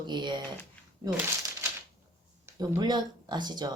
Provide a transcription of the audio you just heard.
여기에 요 물약 아시죠?